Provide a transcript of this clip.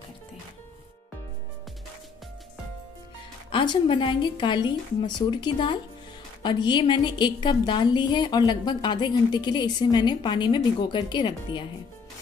करते हैं। आज हम बनाएंगे काली मसूर की दाल। और ये मैंने 1 कप दाल ली है और लगभग आधे घंटे के लिए इसे मैंने पानी में भिगो करके रख दिया है।